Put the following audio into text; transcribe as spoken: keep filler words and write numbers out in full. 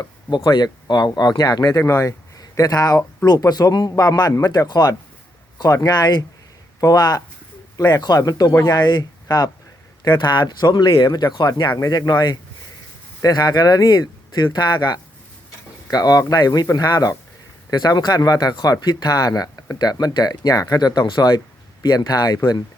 บ่ค่อยอยากออกออกยากแหน่จักหน่อย แต่ถ้าลูกผสมบราห์มันมันจะคลอด คลอดง่าย เพราะว่า แรกคลอดมันตัวบ่ใหญ่ครับ แต่ถ้าสมเล่มันจะคลอดยากแหน่จักหน่อย แต่ถ้ากรณีถืกท่าก็ ก็ออกได้บ่มีปัญหาดอก แต่สำคัญว่าถ้าคลอดผิดท่าน่ะ มันจะมันจะยากเขาจะต้องซอยเปลี่ยนท่าให้เพิ่น